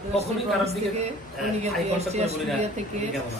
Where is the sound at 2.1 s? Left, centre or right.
Right.